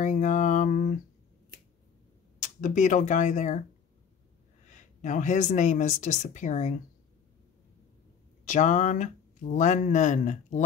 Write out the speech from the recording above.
The Beatle guy there. Now his name is disappearing. John Lennon.